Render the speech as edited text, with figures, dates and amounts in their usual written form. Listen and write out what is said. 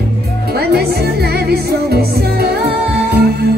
What makes your life is always so.